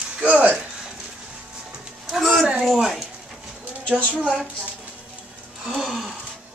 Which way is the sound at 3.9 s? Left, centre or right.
Left.